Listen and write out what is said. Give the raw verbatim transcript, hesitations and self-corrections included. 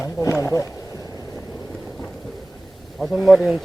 한 번만 더. 다섯 마리는.